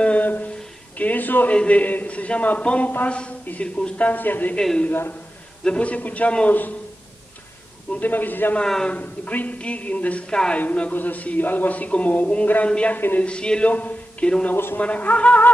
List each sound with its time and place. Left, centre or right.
0.0 s a sound: left
0.9 s a man's voice: left
1.5 s a man's voice: left
4.1 s speech: left
4.6 s a man's voice: centre; by 6.7 s left
8.0 s a man's voice: left
10.3 s a man's voice: centre
10.6 s a man's voice: left
12.9 s speech: left
13.2 s a man's voice: centre
13.7 s a man's voice: left
14.5 s a man's voice: left
14.8 s a man's voice: left